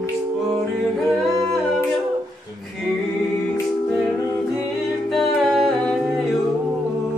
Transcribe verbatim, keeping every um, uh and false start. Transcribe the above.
스포를 하며 그 멜로디를 따라해요.